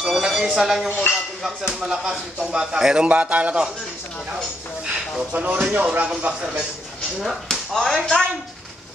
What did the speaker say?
So nag-isa lang yung Uragon Boxer malakas itong bata. Etong bata na to. So panoorin nyo, Uragon Boxer best. Okay, time!